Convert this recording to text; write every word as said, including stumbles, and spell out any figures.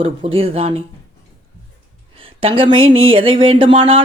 ஒரு புதிர்தானே தங்கமே. நீ எதை வேண்டுமானால்.